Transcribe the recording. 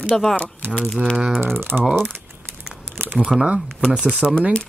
דבר. זה הרוב. מוכנה? בוא נעשה summoning.